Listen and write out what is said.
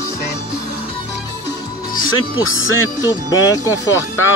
100% bom, confortável.